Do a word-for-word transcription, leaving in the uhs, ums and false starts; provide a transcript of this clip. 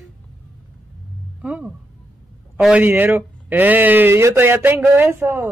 Oh. Oh, dinero. ¡Ey! Yo todavía tengo eso.